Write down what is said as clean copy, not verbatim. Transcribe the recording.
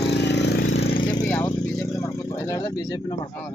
BJP ಯಾವತ್ತು BJP ಮಾಡ್ಕೋತ. ಬಿಜೆಪಿನ ಮಾಡ್ತಾರೆ.